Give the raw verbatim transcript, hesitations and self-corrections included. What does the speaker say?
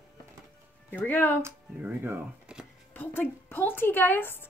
Here we go. Here we go. Polty Polteageist.